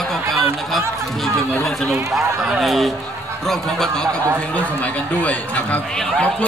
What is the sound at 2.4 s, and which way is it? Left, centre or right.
A man's voice, centre.